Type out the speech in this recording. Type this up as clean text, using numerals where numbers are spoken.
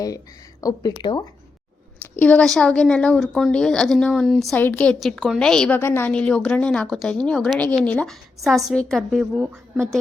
ಉಪ್ಪಿಟ್ಟು. ಇವಾಗ ಶಾವಿಗೆನೆಲ್ಲ ಹುರ್ಕೊಂಡು ಅದನ್ನು ಒಂದು ಸೈಡ್ಗೆ ಎತ್ತಿಟ್ಕೊಂಡೆ. ಇವಾಗ ನಾನಿಲ್ಲಿ ಒಗ್ಗರಣೆನ ಹಾಕೋತಾ ಇದ್ದೀನಿ. ಒಗ್ಗರಣೆಗೆ ಏನಿಲ್ಲ, ಸಾಸಿವೆ, ಕರಿಬೇವು ಮತ್ತು.